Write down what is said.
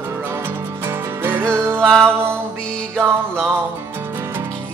On. Loretta, I won't be gone long.